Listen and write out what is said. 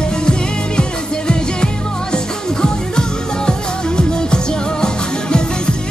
Sevdiğim yine seveceğim aşkın koynunda uyandıkça. Nefesim.